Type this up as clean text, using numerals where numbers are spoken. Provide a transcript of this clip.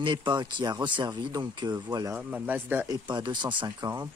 Une EPA qui a resservi, donc voilà, ma Mazda EPA 250.